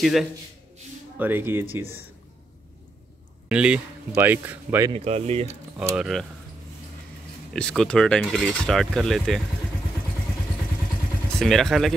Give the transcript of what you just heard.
चीज़ है और एक ये चीज़। फाइनली बाइक बाहर निकाल ली है और इसको थोड़े टाइम के लिए स्टार्ट कर लेते हैं। इससे मेरा ख्याल है कि।